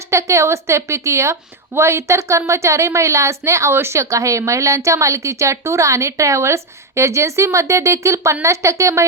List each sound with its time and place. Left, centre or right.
0.1 s a woman's voice: right